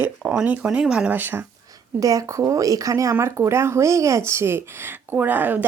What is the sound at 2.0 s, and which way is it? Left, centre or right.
Speech, right.